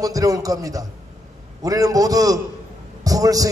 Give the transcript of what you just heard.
분들이 올 겁니다. 우리는 모두 품을 수.